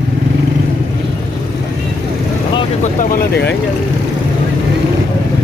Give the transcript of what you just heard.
खड़ा होके कुत्ता बना दिखाएंगे अभी।